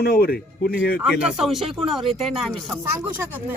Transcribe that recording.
कुणावर आहे? कुणी हे केलं? आमचा संशय कुणावर येते ना आम्ही सांगू शकत नाही.